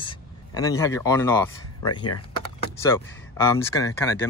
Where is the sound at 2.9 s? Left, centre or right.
Centre.